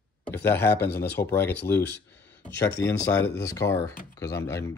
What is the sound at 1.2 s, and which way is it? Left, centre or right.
Speech, centre.